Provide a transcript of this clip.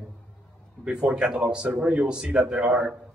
Before catalog server, you will see that there are